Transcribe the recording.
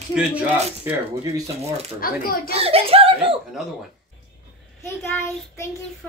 Good job. Here, we'll give you some more for winning. Uncle, just Okay, another one. Hey guys, thank you for.